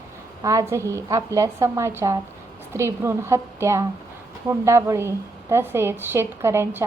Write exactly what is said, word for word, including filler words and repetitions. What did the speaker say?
आजही आपल्या समाजात स्त्रीभ्रूण हत्या, हुंडाबळी तसेच शेतकऱ्यांच्या.